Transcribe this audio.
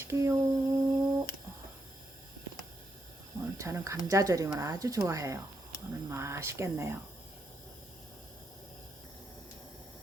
게요. 오늘 저는 감자조림을 아주 좋아해요. 오늘 맛있겠네요.